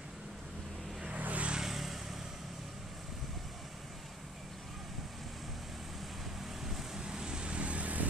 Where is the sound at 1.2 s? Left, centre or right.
Right.